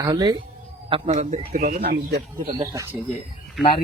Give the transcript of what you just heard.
তাহলে আপনারা দেখতে পাবেন আমি যেটা দেখাচ্ছি যে নারী।